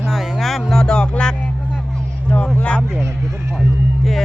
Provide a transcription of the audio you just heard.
ให้งามเนาะดอกลัก ดอกลัก สามเดือนที่เพิ่นห้อย เจ